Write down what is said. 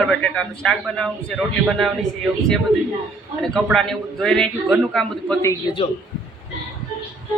બટેટાનું શાક બનાવવાનું છે, રોટલી બનાવવાની છે, એવું છે બધું. અને કપડાને એવું બધું ધોઈ નાખ્યું, ઘરનું કામ બધું પતી ગયું જો.